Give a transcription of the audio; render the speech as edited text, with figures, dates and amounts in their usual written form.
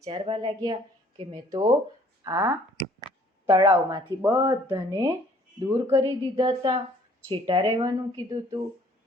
વિચારવા લાગ્યા કે મેં તો આ તળાવમાંથી બધાને દૂર કરી દીધા હતા, છેટા રહેવાનું કીધું હતું.